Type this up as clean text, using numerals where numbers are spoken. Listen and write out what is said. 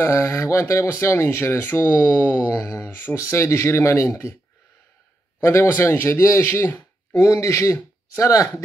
Quante ne possiamo vincere su 16 rimanenti? Quante ne possiamo vincere? 10? 11? Sarà.